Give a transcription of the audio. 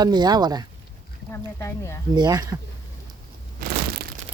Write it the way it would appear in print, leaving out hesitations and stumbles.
เหนือวะเนี่ย ทำในใต้เหนือ เหนือ